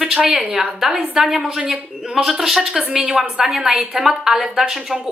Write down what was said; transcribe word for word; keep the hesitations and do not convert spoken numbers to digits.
Przyzwyczajenia. Dalej zdania może nie, może troszeczkę zmieniłam zdanie na jej temat, ale w dalszym ciągu.